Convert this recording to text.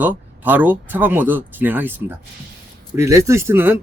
바로 차박 모드 진행하겠습니다. 우리 레스터 시트는